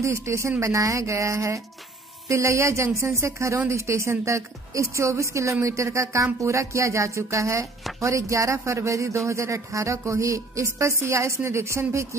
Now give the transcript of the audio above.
Station बनाया गया है। तिलैया जंक्शन से खरौंध स्टेशन तक इस 24 किलोमीटर का काम पूरा किया जा चुका है और 11 फरवरी 2018 को ही इस पर CIS निरीक्षण भी किया।